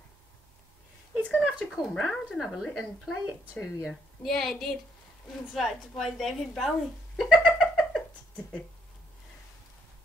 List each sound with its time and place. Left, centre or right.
1.4 s a woman's voice: centre
7.2 s cat: centre